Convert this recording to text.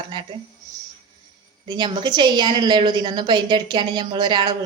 പറഞ്ഞിട്ട്. ഇത് ഞമ്മക്ക് ചെയ്യാനുള്ളേ ഉള്ളൂ. ഇതിനൊന്നും പെയിന്റ് അടിക്കാൻ നമ്മൾ ഒരാളെ.